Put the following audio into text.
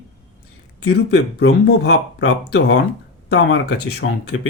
কিরূপে ব্রহ্মভাব প্রাপ্ত হন তা আমার কাছে সংক্ষেপে।